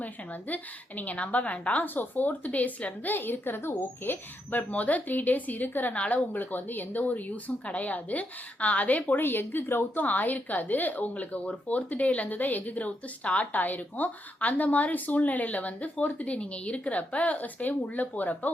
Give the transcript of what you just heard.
வந்து நீங்கள் நம்ப வேண்டாம். ஸோ ஃபோர்த் டேஸ்லேருந்து இருக்கிறது ஓகே. பட் மொதல் 3 டேஸ் இருக்கிறனால உங்களுக்கு வந்து எந்த ஒரு யூஸும் கிடையாது. அதே போல் எக்கு க்ரௌத்தும் ஆயிருக்காது. உங்களுக்கு ஒரு ஃபோர்த் டேலேருந்து தான் egg growth start ஆயிருக்கும். அந்த மாதிரி சூழ்நிலையில் வந்து ஃபோர்த் டே நீங்கள் இருக்கிறப்ப ஸ்பெர்ம் உள்ளே போகிறப்ப.